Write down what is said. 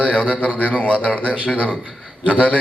ಯಾವುದೇ ಥರದ್ದೇನು ಮಾತಾಡದೆ ಶ್ರೀಧರ್ ಜೊತೆಲೇ.